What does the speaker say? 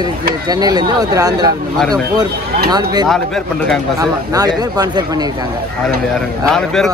சென்னையிலேருந்து, ஒருத்தர் ஆந்திராவிலேருந்து, மொத்தம் 4 பேர். 4 பேர் பண்ணிருக்காங்க. ஆமாம், 4 பேர் ஸ்பான்சர் பண்ணியிருக்காங்க. அருமை அருமை. 4 பேர்.